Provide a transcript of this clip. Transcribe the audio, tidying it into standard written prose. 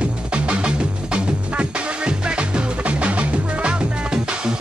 Maximum respect to all the Kinetic crew out there.